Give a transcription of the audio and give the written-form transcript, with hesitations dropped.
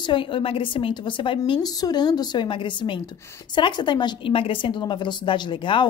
Seu emagrecimento, você vai mensurando o seu emagrecimento. Será que você está emagrecendo numa velocidade legal?